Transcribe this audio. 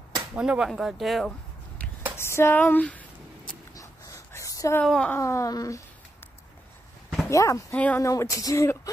Wonder what I'm gonna do. So, yeah, I don't know what to do.